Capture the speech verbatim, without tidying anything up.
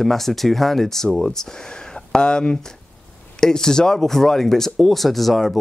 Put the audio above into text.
Massive two-handed swords. Um, it's desirable for riding, but it's also desirable